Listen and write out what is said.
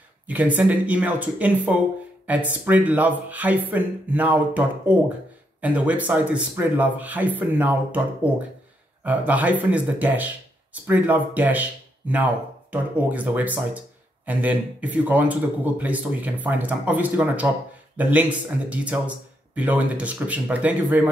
You can send an email to info@spreadlove-now.org, and the website is spreadlove-now.org. The hyphen is the dash. Spreadlove-now.org is the website. And then if you go onto the Google Play Store, you can find it. I'm obviously going to drop the links and the details below in the description. But thank you very much.